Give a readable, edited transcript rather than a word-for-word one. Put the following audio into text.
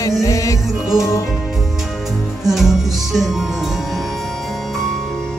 Eko anaposema.